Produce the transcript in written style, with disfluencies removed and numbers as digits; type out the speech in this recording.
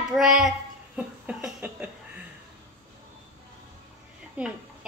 Breath.